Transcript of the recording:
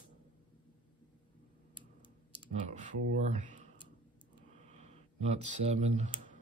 Not 4. Not 7.